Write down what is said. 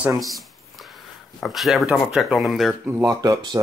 Since every time I've checked on them, they're locked up. So.